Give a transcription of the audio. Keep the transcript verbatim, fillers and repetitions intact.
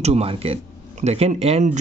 To market. দেখেন।